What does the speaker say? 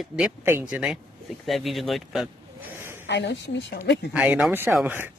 Depende, né? Se quiser vir de noite pra... Aí não me chamem. Aí não me chama.